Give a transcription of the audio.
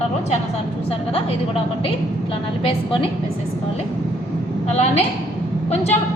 చాలాసార్లు చూసారు కదా, ఇది కూడా ఒకటి ఇట్లా నలిపేసుకొని వేసేసుకోవాలి. అలానే కొంచెం.